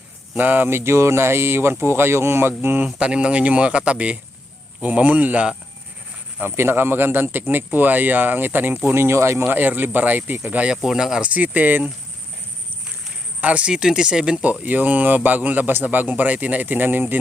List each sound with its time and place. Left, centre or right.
0.3 s speech: right
2.5 s a man's voice: right
2.8 s a man's voice: centre
6.4 s a man's voice: right
8.9 s a man's voice: right
10.8 s speech: centre
11.3 s a man's voice: right
13.4 s speech: right
14.6 s a man's voice: right